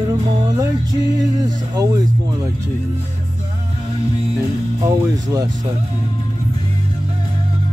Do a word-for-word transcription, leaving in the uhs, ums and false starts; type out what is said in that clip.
Little more like Jesus, always more like Jesus, and always less like me.